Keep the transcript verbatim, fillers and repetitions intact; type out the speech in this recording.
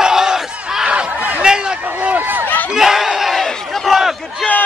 Horse! Neigh like a horse! Neigh! Come on, good job!